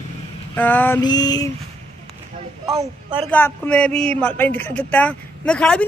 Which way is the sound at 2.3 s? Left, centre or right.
Centre.